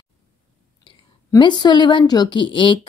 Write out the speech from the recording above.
miss Sullivan जो कि एक